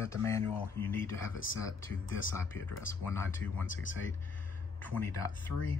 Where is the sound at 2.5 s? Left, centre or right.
Centre.